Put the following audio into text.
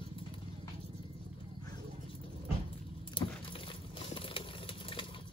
(no speech)